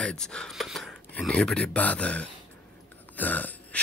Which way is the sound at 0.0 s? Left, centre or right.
Centre.